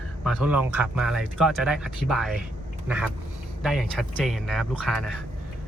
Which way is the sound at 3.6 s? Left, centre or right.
Centre.